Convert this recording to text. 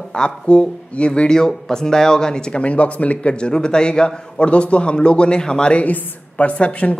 आपको ये वीडियो पसंद आया होगा, नीचे कमेंट बॉक्स में लिखकर जरूर बताइएगा। और दोस्तों हम लोगों ने हमारे इस परसेप्शन।